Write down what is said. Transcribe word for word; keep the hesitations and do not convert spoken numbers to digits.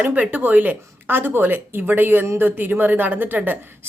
പെട്ടുപോയില്ലേ, അതുപോലെ ഇവിടെയും എന്തോ തിരിമറി നടന്നിട്ടുണ്ട്.